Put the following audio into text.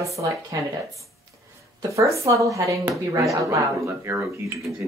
To select candidates. The first level heading will be read out Press the right or loud. left arrow key to continue.